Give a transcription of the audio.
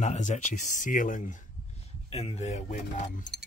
Nut is actually sealing in there when